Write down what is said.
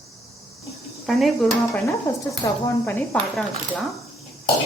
பன்னீர் குருமா பண்ண first stove on பண்ணி பாத்திரம் வச்சுக்கலாம்.